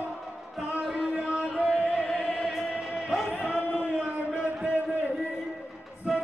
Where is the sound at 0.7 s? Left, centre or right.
Centre.